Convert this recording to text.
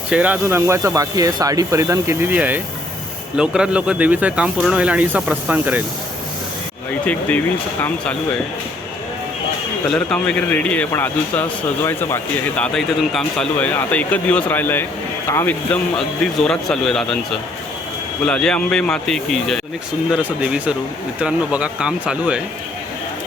चेहरा अजून रंगवायचा बाकी आहे. साडी परिधान केलेली आहे. लवकरात लवकर देवीचं काम पूर्ण होईल आणि हिचा प्रस्थान करेल. इथे एक देवीचं काम चालू आहे. कलर काम वगैरे रेडी आहे, पण अजूनचा सजवायचं बाकी आहे. दादा इथे अजून काम चालू आहे. आता एकच दिवस राहिला आहे. काम एकदम अगदी जोरात चालू आहे दादांचं. बोला जय अंबे माते की जय. एक सुंदर असं देवीचं रूप. मित्रांनो, बघा, काम चालू आहे.